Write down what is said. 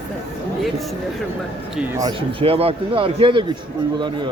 Diye düşünüyorum ben. Ki Şimdi şeye baktığında arkaya da güç uygulanıyor.